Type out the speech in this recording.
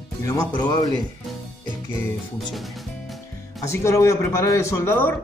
Y lo más probable es que funcione. Así que ahora voy a preparar el soldador.